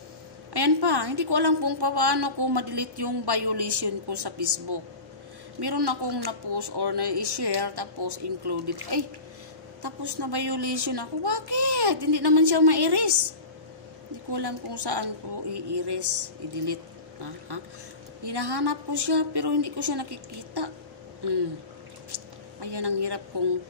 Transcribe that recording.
Ayan pa, hindi ko alam kung paano ko ma-delete yung violation ko sa Facebook. Meron akong na-post or na-share tapos included. Ay, tapos na violation ako. Bakit? Hindi naman siya ma-erase. Hindi ko alam kung saan ko i-erase, i-delete. Ha? Ha? Hinahanap ko siya pero hindi ko siya nakikita. Ayan ang hirap kung